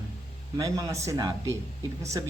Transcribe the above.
May mga sinabi. Ibig sabihin,